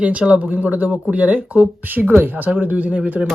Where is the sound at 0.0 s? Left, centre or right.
Right.